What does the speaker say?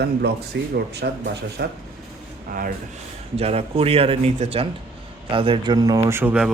Block C, road 7, বাসা 7। আর যারা কুরিয়ারে নিতে চান তাদের জন্য সুব্যবস্থা।